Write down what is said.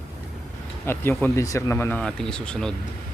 At yung condenser naman ang ating isusunod.